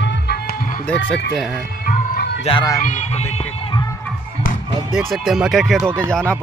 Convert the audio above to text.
देख सकते हैं जा रहा है हम लोग को देख के। अब देख सकते हैं मकई खेत होके जाना।